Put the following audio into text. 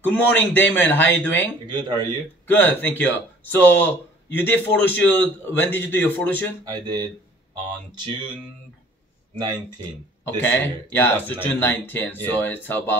Good morning, Damon. How are you doing? Good, how are you? Good, thank you. So you did photo shoot. When did you do your photo shoot? I did on June 19. Okay. Yeah, so June 19. Yeah. So it's about